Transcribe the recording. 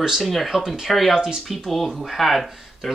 We're sitting there helping carry out these people who had their